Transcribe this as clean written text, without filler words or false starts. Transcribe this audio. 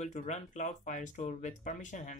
To run Cloud Firestore with permission handling.